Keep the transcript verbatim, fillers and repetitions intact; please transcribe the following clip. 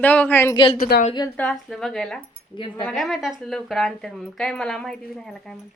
दवाखान्यात गेलतो तेव्हा गेलतो असलं बघायला. मला काय माहित असलं लवकर आणतात म्हणून, काय मला माहिती बी नाही ह्याला काय म्हणतात.